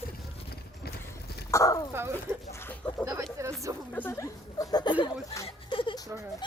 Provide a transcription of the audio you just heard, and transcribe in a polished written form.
Paweł, dawaj teraz znowu. Trochę.